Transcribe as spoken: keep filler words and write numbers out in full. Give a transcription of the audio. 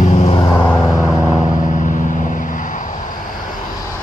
(no speech)